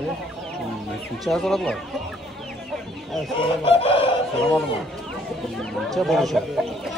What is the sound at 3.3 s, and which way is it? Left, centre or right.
Chicken, left.